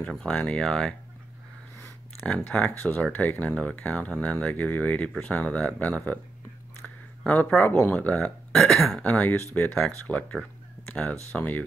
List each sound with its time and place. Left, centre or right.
0.0 s speech: centre
2.2 s speech: centre
7.2 s speech: centre
8.5 s speech: centre
9.0 s speech: centre
11.3 s speech: left